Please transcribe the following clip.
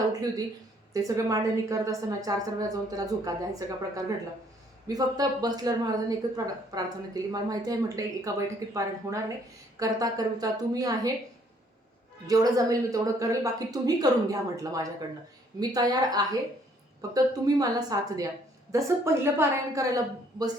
उठली होती. ते सगळं मांडणी करत असताना चार चार वेळा जाऊन त्याला झोका द्या, हे सगळा प्रकार घडला. मी फक्त बसल्यावर महाराजांनी एकच प्रार्थना केली. मला माहिती आहे म्हटलं, एका बैठकीत पारायण होणार नाही, करता करविता तुम्ही आहे, जेवढं जमेल मी तेवढं करेल, बाकी तुम्ही करून घ्या म्हटलं, माझ्याकडनं मी तयार आहे, फक्त तुम्ही मला साथ द्या. जसं पहिलं पारायण करायला बसले.